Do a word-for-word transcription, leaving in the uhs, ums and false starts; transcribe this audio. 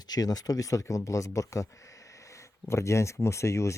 Чи на сто відсотків була зборка в Радянському Союзі.